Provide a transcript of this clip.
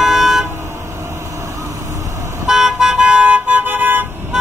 (no speech)